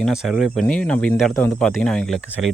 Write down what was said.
Survey பண்ணி நம்ம இந்த இடத்த வந்து பார்த்திங்கன்னா அவங்களுக்கு செலக்ட்.